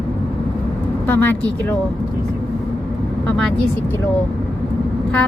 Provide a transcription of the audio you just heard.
ประมาณกี่กิโล 20 ประมาณ 20 กิโล ถ้า